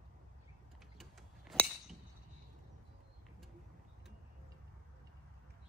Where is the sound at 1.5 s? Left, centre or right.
Centre.